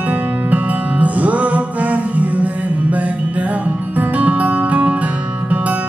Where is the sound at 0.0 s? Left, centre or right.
Right.